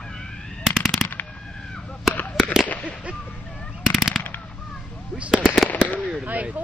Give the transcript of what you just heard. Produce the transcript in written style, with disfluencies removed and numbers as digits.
We saw something earlier tonight.